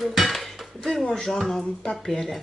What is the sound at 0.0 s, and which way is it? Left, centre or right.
Dishes, centre.